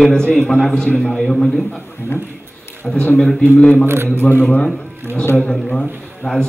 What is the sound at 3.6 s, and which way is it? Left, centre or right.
A man's voice, centre.